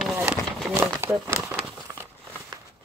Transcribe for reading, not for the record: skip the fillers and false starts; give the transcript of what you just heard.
Like, flip.